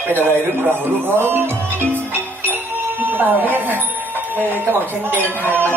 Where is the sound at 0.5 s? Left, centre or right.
Right.